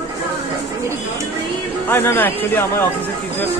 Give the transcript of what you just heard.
আর না না, অ্যাকচুয়ালি আমার অফিসের কিছু।